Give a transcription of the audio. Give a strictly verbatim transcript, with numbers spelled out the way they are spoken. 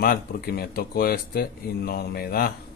Mal, porque me toco este y no me da.